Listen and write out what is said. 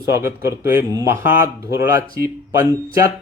स्वागत करतोय. महाधुरळाची 75.